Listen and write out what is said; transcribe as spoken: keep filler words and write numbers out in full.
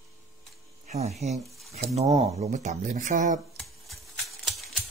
ห้าแห้งคะนอลงไปต่ำเลยนะครับ